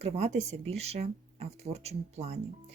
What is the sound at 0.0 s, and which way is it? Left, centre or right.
Speech, right.